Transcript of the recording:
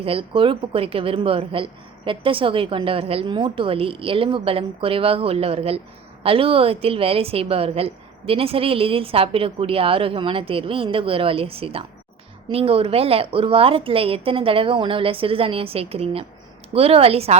கொழுப்பு குறைக்க விரும்புபவர்கள், இரத்த சோகை கொண்டவர்கள், மூட்டு வலி, எலும்பு பலம் குறைவாக உள்ளவர்கள், அலுவலகத்தில் வேலை செய்பவர்கள் தினசரி எளிதில் சாப்பிடக்கூடிய ஆரோக்கியமான தேர்வு இந்த குதிரைவாலி அரிசி தான். நீங்கள் ஒரு வேளை ஒரு வாரத்தில் எத்தனை தடவை உணவில் சிறுதானியம் சேர்க்குறீங்க? குதிரைவாலி?